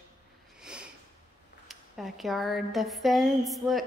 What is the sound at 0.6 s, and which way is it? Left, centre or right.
Sniff, centre.